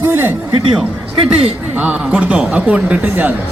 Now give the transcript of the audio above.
കിട്ടിയോ? കിട്ടി. കൊടുത്തോ? അത് കൊണ്ടിട്ടില്ല അത്.